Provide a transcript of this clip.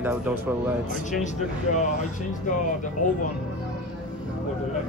Those were LEDs. I changed the old one for the LED.